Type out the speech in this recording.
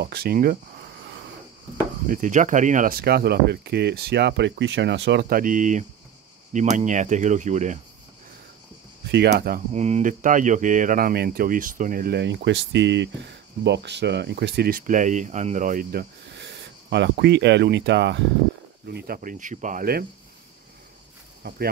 Unboxing. Vedete, già carina la scatola perché si apre e qui c'è una sorta di magnete che lo chiude. Figata, un dettaglio che raramente ho visto in questi box, in questi display Android. Allora, qui è l'unità principale. Apriamo.